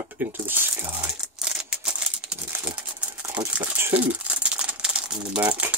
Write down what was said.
Up into the sky. There's quite about two on the back.